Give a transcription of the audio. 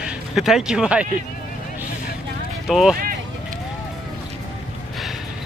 Thank you भाई। तो।